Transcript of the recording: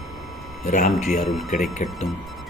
ராம்ஜி அருள் கிடைக்கட்டும்.